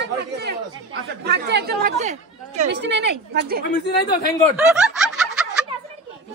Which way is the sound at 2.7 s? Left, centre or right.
Right.